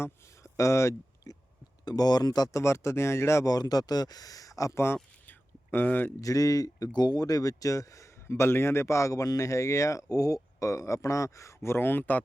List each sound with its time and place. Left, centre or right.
0.0 s a sound: left
1.8 s speech: left
2.6 s a man's voice: left
3.4 s speech: left
5.7 s speech: left
6.1 s speech: left
6.9 s a man's voice: left